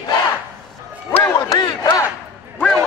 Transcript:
We will be back. We will.